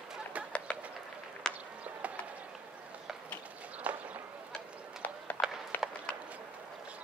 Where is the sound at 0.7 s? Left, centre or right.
Centre.